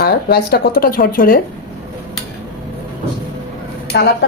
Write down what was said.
আর রাইসটা কতটা ঝরঝরে, কালারটা।